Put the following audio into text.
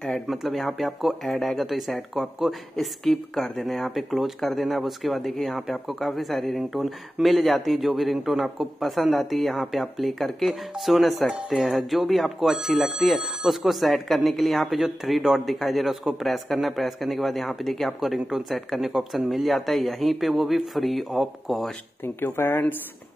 Add, मतलब यहाँ पे आपको ऐड आएगा तो इस ऐड को आपको स्किप कर देना है, यहाँ पे क्लोज कर देना। अब उसके बाद देखिए यहाँ पे आपको काफ़ी सारी रिंगटोन मिल जाती है, जो भी रिंगटोन आपको पसंद आती है यहाँ पे आप प्ले करके सुन सकते हैं। जो भी आपको अच्छी लगती है उसको सेट करने के लिए यहाँ पे जो 3 डॉट दिखाई दे रहा है उसको प्रेस करना है। प्रेस करने के बाद यहाँ पे देखिए आपको रिंगटोन सेट करने का ऑप्शन मिल जाता है यहीं पे, वो भी free of cost. Thank you friends.